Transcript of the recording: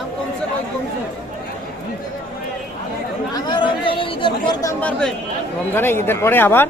রমজানে ঈদের পরে আবার।